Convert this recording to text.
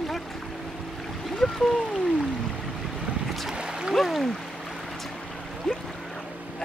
Juhu.